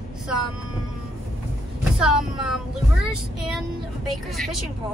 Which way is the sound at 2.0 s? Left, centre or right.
Centre.